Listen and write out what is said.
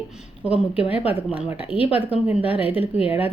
ఒక ముఖ్యమైన పథకం అనమాట. ఈ పథకం కింద రైతులకు ఏడాది.